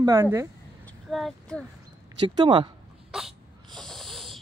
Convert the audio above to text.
Ben de. Çıkarttı. Çıktı mı?